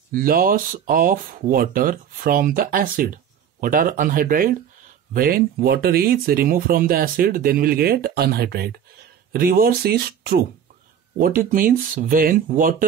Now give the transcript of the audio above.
Loss of water from the acid. What are anhydride? When water is removed from the acid, then we'll get anhydride. Reverse is true. What it means? When water